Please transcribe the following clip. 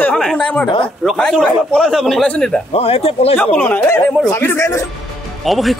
নাই মৰা দাদা। ৰখাইছো, পলাইছে আপুনি। পলাইছে নি দাদা? এতিয়া পলাইছে। কিয় পলোৱা নাই? চাবিটো গাড়ী লৈছো। অৱশেষত।